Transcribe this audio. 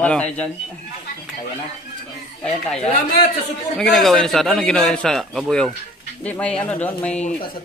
Ano? Tayo dyan. Kaya na. Kaya, kaya. Salamat sa suporta. Anong ginagawa niyo sa Cabuyao? Hindi, may ano doon, may.